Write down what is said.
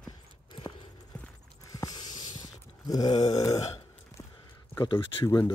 Got those two windows.